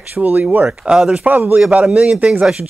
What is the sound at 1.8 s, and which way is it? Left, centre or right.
Speech, centre.